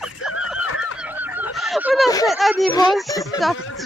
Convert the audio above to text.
When I say animals, stop.